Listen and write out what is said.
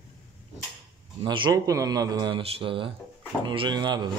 Ножовку нам надо, наверное, сюда, да? Ну, уже не надо, да?